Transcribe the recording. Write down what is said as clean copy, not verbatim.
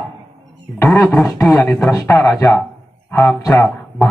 दूरदृष्टी आणि द्रष्टा राजा हा आमच्या.